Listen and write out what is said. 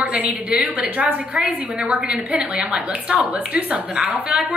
They need to do, but it drives me crazy when they're working independently. I'm like, let's talk, let's do something. I don't feel like we're